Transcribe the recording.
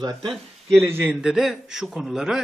Zaten geleceğinde de şu konulara.